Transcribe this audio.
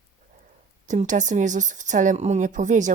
Tymczasem Jezus wcale mu nie powiedział.